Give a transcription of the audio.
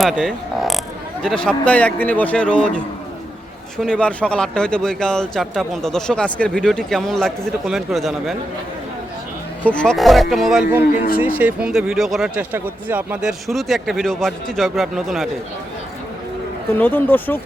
হাটে, যেটা সপ্তাহে একদিনই বসে, রোজ শনিবার সকাল 8টা হইতে বৈকাল 4টা পর্যন্ত। দর্শক, আজকের ভিডিওটি কেমন লাগতেছে একটু কমেন্ট করে জানাবেন। খুব শখ করে একটা মোবাইল ফোন কিনছি, সেই ফোন দিয়ে ভিডিও করার চেষ্টা করতেছি। আপনাদের শুরুতে একটা ভিডিও উপহার দিচ্ছি জয়পুরহাট নতুন হাটে। তো নতুন দর্শক।